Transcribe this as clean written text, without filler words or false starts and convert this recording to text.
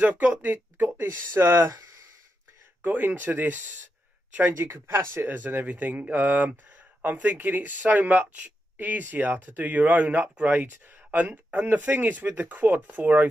I've got into this changing capacitors and everything. I'm thinking it's so much easier to do your own upgrades, and the thing is with the Quad